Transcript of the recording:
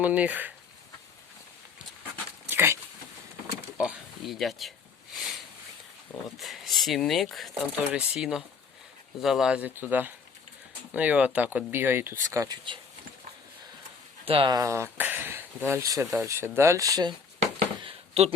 У них. Тікай. О, їдять. От, сінник, там теж сіно залазить туди. Ну і отак от бігають тут, скачуть. Так, дальше, дальше, дальше. Тут.